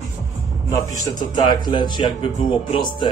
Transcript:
Napiszę to tak, lecz jakby było proste.